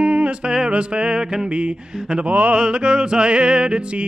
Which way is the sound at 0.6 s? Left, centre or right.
Right.